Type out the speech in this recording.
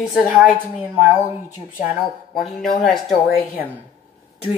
He said hi to me in my old YouTube channel when he knows I still hate him.